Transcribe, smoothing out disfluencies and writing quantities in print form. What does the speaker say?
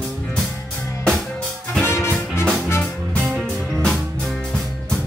(no speech)